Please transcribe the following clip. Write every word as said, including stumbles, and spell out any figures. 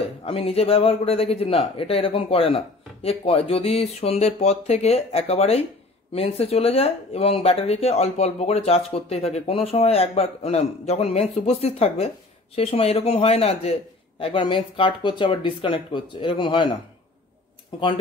আমি নিজে ব্যবহার করে দেখেছি, না এটা এরকম করে না। এ যদি সন্ধ্যের পর থেকে একেবারেই মেন্সে চলে যায় এবং ব্যাটারিকে অল্প অল্প করে চার্জ করতেই থাকে। কোনো সময় একবার মানে যখন মেন্স উপস্থিত থাকবে সেই সময় এরকম হয় না যে একবার মেন্স কাট করছে আবার ডিসকানেক্ট করছে, এরকম হয় না।